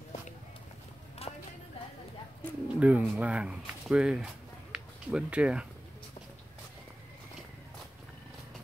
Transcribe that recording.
Đường làng quê Bến Tre.